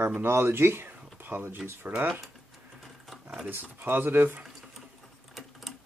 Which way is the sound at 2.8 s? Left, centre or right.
Centre.